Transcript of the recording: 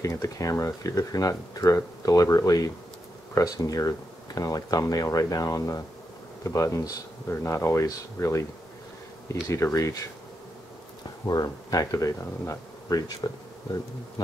Looking at the camera, if you're not deliberately pressing your kind of like thumbnail right down on the buttons, they're not always really easy to reach or activate. Not reach, but they're